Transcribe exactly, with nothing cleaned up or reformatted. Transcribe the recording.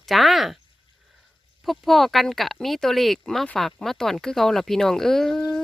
จ้า พบพ่อกันกะมีตัวเลขมาฝากมาตอนคือเขาล่ะพี่น้องเอ้